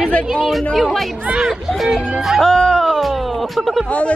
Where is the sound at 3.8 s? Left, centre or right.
Left.